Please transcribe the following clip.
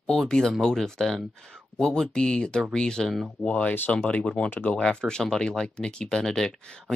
What would be the motive then? What would be the reason why somebody would want to go after somebody like Nikki Benedict? I